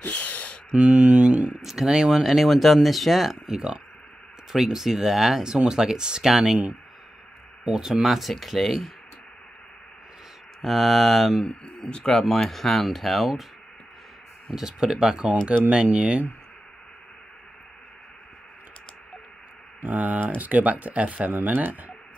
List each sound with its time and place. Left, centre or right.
0.0 s a sound: left
0.7 s speech: right
1.6 s speech: centre
5.4 s speech: centre
7.6 s speech: centre
10.6 s speech: centre
11.9 s speech: centre
14.5 s speech: centre
15.7 s speech: right
19.8 s speech: right
21.3 s speech: right